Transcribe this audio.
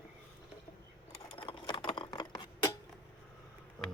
(no speech)